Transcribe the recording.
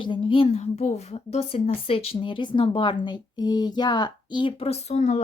Він був досить насичений, різнобарвний. І я і просунула.